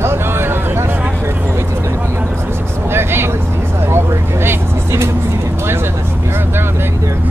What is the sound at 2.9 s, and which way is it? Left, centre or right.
Vehicle, right.